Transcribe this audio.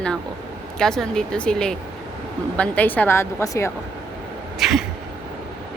Na ako. Kaso nandito sila eh. Bantay sarado kasi ako.